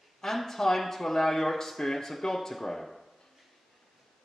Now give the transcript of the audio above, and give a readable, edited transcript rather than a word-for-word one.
And time to allow your experience of God to grow.